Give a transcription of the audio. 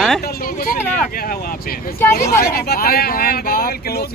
लोगों से लिया गया है वहाँ पे। क्या ही बताया है।